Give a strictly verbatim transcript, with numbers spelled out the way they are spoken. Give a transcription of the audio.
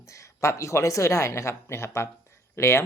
ปรับ Equalizer ได้นะครับนะครับ ปรับแหลม